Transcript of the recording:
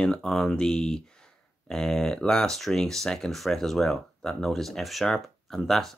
In on the last string, second fret as well. That note is F sharp, and that